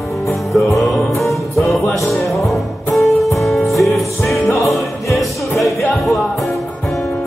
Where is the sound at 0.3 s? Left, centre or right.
Centre.